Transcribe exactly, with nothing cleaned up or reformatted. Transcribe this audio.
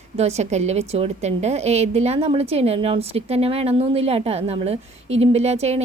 ദോശക്കല്ല് വെച്ച് കൊടുത്തിട്ടുണ്ട്. ഏതിലാണ് നമ്മൾ ചെയ്യുന്നത്, നോൺ സ്റ്റിക്ക് തന്നെ വേണമെന്നൊന്നുമില്ല കേട്ടോ. നമ്മൾ ഇരുമ്പിലാണ് ചെയ്യണ.